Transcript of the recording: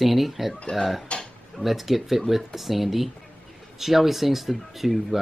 Sandy at Let's Get Fit with Sandee. She always sings to